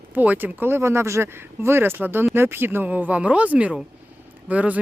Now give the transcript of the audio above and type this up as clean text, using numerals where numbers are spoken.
Потім, коли вона вже виросла до необхідного вам розміру, ви розумієте,